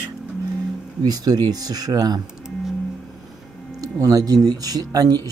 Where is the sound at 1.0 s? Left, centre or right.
Right.